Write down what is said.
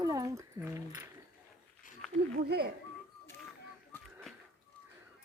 Lang. Ini guhe.